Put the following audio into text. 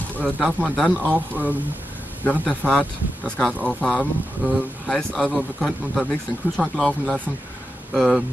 Darf man dann auch während der Fahrt das Gas aufhaben. Heißt also, wir könnten unterwegs den Kühlschrank laufen lassen.